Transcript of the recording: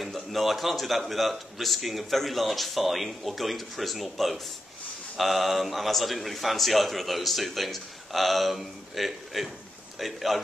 No, I can't do that without risking a very large fine or going to prison or both. And as I didn't really fancy either of those two things, I